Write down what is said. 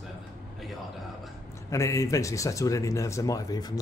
A yard out. And it eventually settled any nerves there might have been from